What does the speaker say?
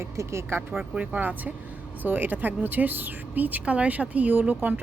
থেকে কাটওয়ার্ক করে করা আছে। সো এটা থাকবে হচ্ছে পিচ কালারের সাথে ইয়েলো।